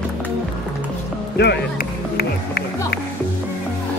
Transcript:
Yeah. Good luck, good luck.